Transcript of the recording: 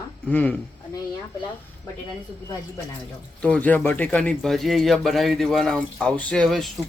અને અહીંયા પેલા બટેટાની સૂકી ભાજી બનાવી દઉં. તો જે બટેકાની ભાજી અહીંયા બનાવી દેવાના આવશે હવે.